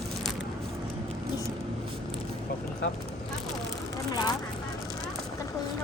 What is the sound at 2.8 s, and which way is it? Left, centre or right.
Speech, left.